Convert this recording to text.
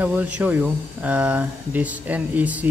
I will show you this NEC.